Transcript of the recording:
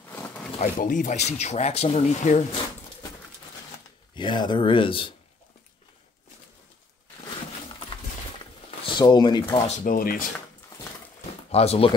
I believe I see tracks underneath here. Yeah, there is. So many possibilities. How's it looking?